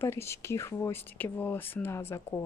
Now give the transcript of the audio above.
Парички, хвостики, волосы на закол.